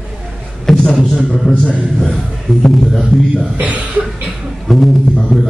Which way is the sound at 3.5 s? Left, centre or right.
Right.